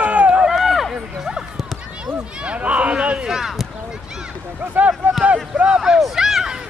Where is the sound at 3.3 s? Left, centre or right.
Centre.